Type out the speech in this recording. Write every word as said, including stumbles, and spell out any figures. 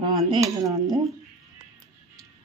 அப்புறம் வந்து இதில் வந்து.